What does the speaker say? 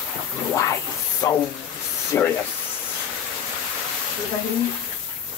Why so serious? नहीं।